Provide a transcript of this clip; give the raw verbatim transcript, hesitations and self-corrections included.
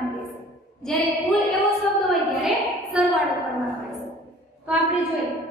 રહેશે. જ્યારે કુલ એવો શબ્દ હોય ત્યારે સરવાળો કરવાનો રહેશે. તો આપણે જોઈએ.